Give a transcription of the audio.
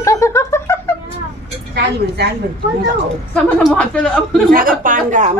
ꯆꯥꯈꯤꯕꯅꯤ, ꯆꯥꯈꯤꯕꯅꯤ꯫ ꯑꯃꯅ ꯑꯃꯨꯛ ꯍꯥꯞꯆꯤꯜꯂꯣ, ꯑꯃꯅ ꯑꯃꯨꯛ ꯄꯩꯁꯥꯒ ꯄꯥꯟꯒ꯫